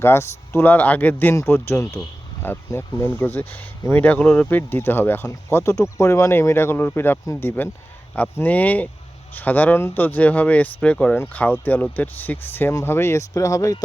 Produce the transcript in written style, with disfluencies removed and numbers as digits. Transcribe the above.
গাছ তোলার আগের দিন পর্যন্ত আপনি মেন ইমিডাক্লোরোপিড দিতে হবে। এখন কতটুকু পরিমাণে ইমিডাক্লোরোপিড আপনি দিবেন? আপনি সাধারণত যেভাবে স্প্রে করেন খাওতি আলুতে ঠিক সেমভাবেই স্প্রে হবে।